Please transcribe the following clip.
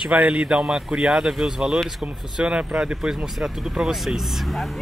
Gente vai ali dar uma curiada, ver os valores, como funciona, para depois mostrar tudo para vocês.